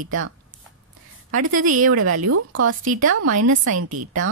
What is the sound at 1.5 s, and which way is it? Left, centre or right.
Speech, right.